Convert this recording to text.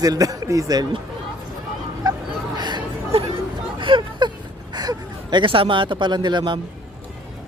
Diesel daw, diesel. Eh, kasama ata pala nila, ma'am.